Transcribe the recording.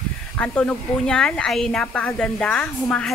Ang tunog po niyan ay napakaganda.